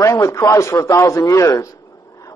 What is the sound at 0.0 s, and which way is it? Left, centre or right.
A man's voice, left.